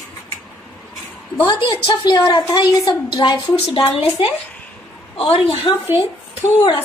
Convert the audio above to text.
बहुत ही अच्छा फ्लेवर आता है ये सब ड्राई फ्रूट्स डालने से। और यहाँ पे थोड़ा